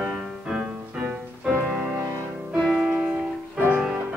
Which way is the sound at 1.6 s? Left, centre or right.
Centre.